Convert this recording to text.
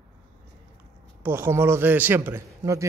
Pues como los de siempre, no tiene.